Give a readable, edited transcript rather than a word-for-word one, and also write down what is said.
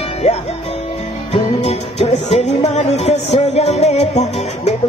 Ya. Seni manita soya meta.